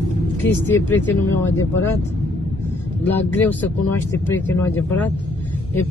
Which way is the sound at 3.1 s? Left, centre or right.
Centre.